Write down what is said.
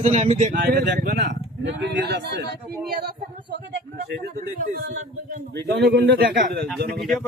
আমি না, এটা দেখবে না, এটা কি নিয়ে যাচ্ছে? না, সেটা তো দেখতেছি। জনগণরা দেখা। জনগণ।